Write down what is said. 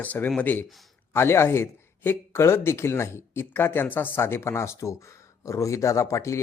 सभेमध्ये आले आहेत हे कळत देखील नाही, इतका त्यांचा साधेपणा असतो. रोहितदादा पाटील.